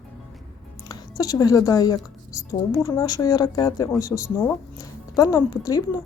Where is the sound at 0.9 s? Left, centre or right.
Centre.